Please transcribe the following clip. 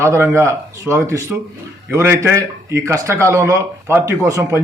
సాదరంగా స్వాగతిస్తూ, ఎవరైతే ఈ కష్టకాలంలో పార్టీ కోసం